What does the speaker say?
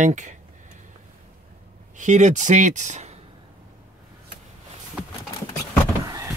Heated seats.